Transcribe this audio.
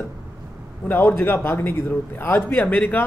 उन्हें और जगह भागने की ज़रूरत नहीं। आज भी अमेरिका।